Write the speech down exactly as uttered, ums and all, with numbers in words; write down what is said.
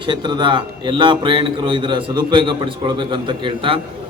ಕ್ಷೇತ್ರದ ಎಲ್ಲ ಪ್ರಯಾಣಿಕರು ಇದರ ಸದುಪಯೋಗ ಪಡಿಸ್ಕೊಳ್ಬೇಕಂತ ಕೇಳ್ತಾ.